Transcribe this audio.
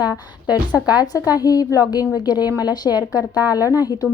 तर सकाळचं काही व्लॉगिंग वगैरे मला शेअर करता आलं नाही.